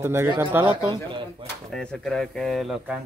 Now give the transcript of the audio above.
Tener que cantarla todo. Eso creo que lo canta.